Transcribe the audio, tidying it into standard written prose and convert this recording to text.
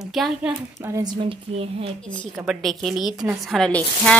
क्या क्या अरेंजमेंट किए हैं किसी का बर्थडे के लिए, इतना सारा लेके आए।